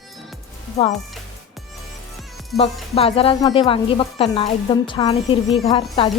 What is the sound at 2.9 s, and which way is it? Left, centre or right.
A woman's voice, left.